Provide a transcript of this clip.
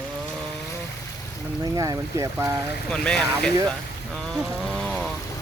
มันไม่ง่ายมันแก่ปลา มันไม่ ขามันเยอะ อ๋อ